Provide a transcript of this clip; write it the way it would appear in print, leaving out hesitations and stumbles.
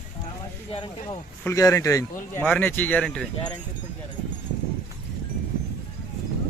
कामाची गॅरंटी भाऊ. फुल गॅरंटी राहील. Full guarantee. मारण्याची गॅरंटी राहील. Guarantee, full guarantee.